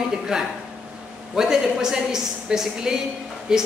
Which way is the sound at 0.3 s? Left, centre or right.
Centre.